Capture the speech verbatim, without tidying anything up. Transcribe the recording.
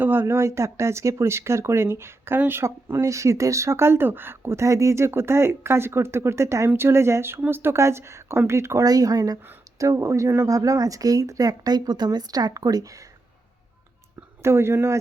তো ভাবলাম ওই তাকটা আজকে পরিষ্কার করে নিই, কারণ সক মানে শীতের সকাল তো, কোথায় দিয়ে যে কোথায় কাজ করতে করতে টাইম চলে যায়, সমস্ত কাজ কমপ্লিট করাই হয় না। তো ওই জন্য ভাবলাম আজকে এই র্যাকটাই প্রথমে স্টার্ট করি। তো ওই জন্য।